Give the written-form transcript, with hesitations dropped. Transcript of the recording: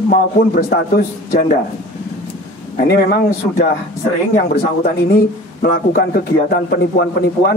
Maupun berstatus janda. Nah, ini memang sudah sering yang bersangkutan ini melakukan kegiatan penipuan-penipuan.